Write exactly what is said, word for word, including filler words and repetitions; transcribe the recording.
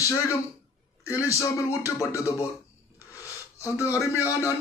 அபிஷேகம் எலிசா மேல் ஊற்றப்பட்டது போல் அந்த அருமையான.